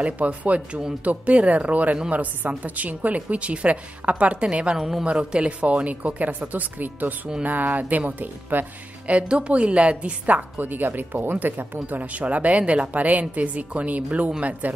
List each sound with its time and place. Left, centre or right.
0.0 s a woman's voice: right
4.7 s speech: centre
5.0 s speech: right
5.9 s speech: right
9.3 s a woman's voice: right